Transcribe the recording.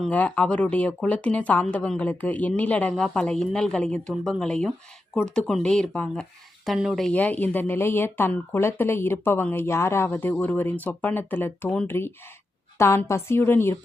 அவருடைய குலத்தினை சார்ந்தவங்களுக்கு எண்ணிலடங்கா பல இன்னல்களையும் துன்பங்களையும் கொடுத்து கொண்டே இருப்பாங்க. தன்னுடைய இந்த நிலையை தன் குலத்தில் இருப்பவங்க யாராவது ஒருவரின் சொப்பனத்தில் தோன்றி தான் பசியுடன்.